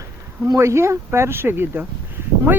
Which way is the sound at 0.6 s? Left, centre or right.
Right.